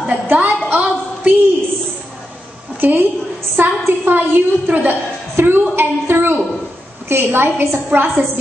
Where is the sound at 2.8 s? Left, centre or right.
Right.